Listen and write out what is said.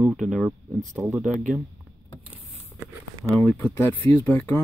Moved and never installed it again. I only put that fuse back on.